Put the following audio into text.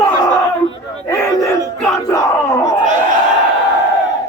In Gaza.